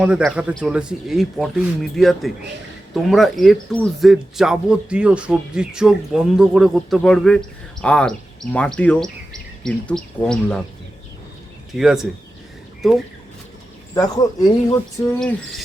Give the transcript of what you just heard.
তোমাদের দেখাতে চলেছি। এই পটিং মিডিয়াতে তোমরা A to Z যাবতীয় সবজি চোখ বন্ধ করে করতে পারবে, আর মাটিও কিন্তু কম লাগবে, ঠিক আছে? তো দেখো, এই হচ্ছে।